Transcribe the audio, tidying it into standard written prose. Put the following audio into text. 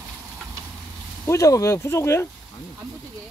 의자가 왜 부족해? 안 부족해.